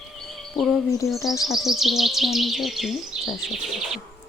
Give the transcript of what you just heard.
পুরো ভিডিওটার সাথে জুড়ে আছি আমি জ্যোতি, যশোর থেকে।